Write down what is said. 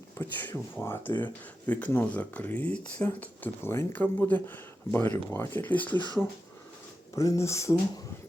Відпочивати. Вікно закриється, тут тепленько буде. Обогріватель, якщо що, принесу.